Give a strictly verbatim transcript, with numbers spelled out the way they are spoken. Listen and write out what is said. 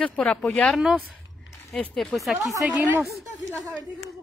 Gracias por apoyarnos. Este, pues aquí seguimos.